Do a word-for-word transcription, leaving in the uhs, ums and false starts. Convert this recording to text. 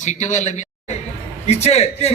City వాళ్ళ మీద. ఇచ్చే.